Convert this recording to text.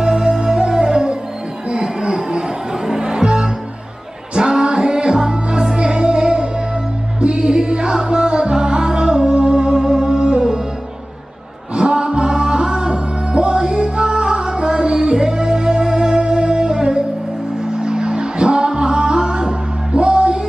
चाहे हम कस के पियब दारू, हमार कोई का करी है, हमार कोई।